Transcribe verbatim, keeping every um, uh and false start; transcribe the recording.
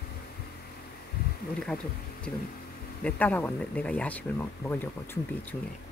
우리 가족 지금 내 딸하고 내가 야식을 먹, 먹으려고 준비 중이에요.